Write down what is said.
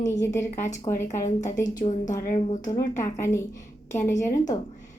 নিজেদের কাজ করে, কারণ তাদের জোন ধরার মতনও টাকা নেই। কেন জানো তো?